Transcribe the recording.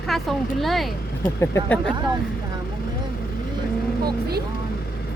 ค่าส่งขึ้นเลย ต้องไปตรง 5 โมงแลงพอดี 6 สิ